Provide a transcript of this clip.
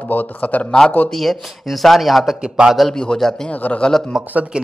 बहुत ख़तरनाक होती है। इंसान यहाँ तक कि पागल भी हो जाते हैं अगर गलत मकसद के।